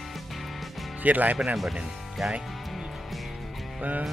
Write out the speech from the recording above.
เสียดหลายปานนั้นบ่เนี่ยยาย ป๊า